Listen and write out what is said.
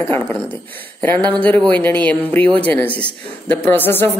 കാണപ്പെടുന്നത്. രണ്ടാമത്തെ ഒരു പോയിന്റാണ് embryogenesis. The process of